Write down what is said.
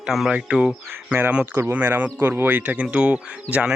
আমরা একটু মেরামত করব। এটা কিন্তু জানেন।